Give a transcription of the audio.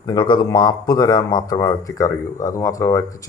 നിങ്ങൾക്കത് മാപ്പ് തരാൻ മാത്രമേ ആ വ്യക്തിക്ക് അറിയൂ. അത് മാത്രമേ ആ വ്യക്തി.